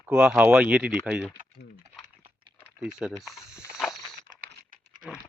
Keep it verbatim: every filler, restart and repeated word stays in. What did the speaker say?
આખું આ હવા અહીંયાથી દેખાય છે. તે સરસ.